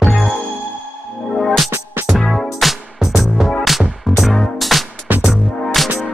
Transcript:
(no speech)